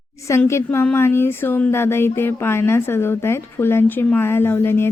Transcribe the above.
संकेत मामा आणि सोम दादा इथे पाळणा सजवत आहेत. फुलांची माळा लावल्याने.